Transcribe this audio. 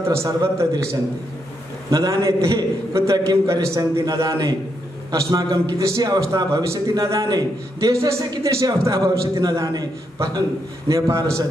सर्वत्र दृश्यन्ते। न जाने ते कुत्र किं करिष्यन्ति, न जाने अस्माकं कीदृशी अवस्था भविष्यति, न जाने देशस्य कीदृशी अवस्था भविष्यति, न जाने, परं नेपालस्य।